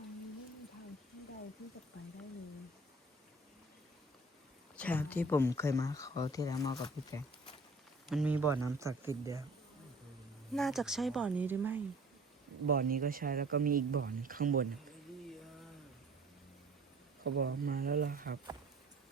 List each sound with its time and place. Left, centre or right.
4.8 s speech: centre
8.1 s speech: centre
10.5 s speech: centre
12.6 s speech: right
17.2 s speech: right